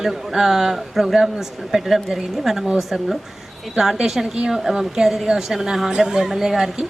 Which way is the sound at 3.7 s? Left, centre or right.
Centre.